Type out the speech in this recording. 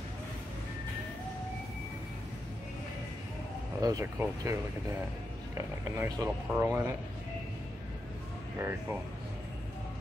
Oh, those are cool too. Look at that. It's got like a nice little pearl in it. Very cool.